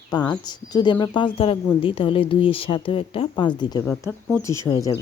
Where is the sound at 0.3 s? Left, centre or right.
Centre.